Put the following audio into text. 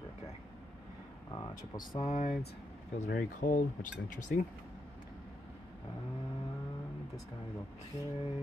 Okay. Check both sides. Feels very cold, which is interesting. This guy is okay.